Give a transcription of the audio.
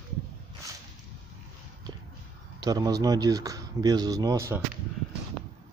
Тормозной диск без износа.